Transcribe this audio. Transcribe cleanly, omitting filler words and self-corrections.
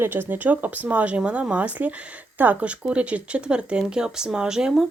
Часничок обсмажуємо на маслі, також курячі четвертинки обсмажуємо.